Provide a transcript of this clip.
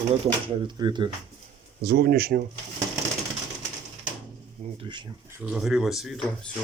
Ролету можна відкрити зовнішню, внутрішню. Що загоріло світло, все.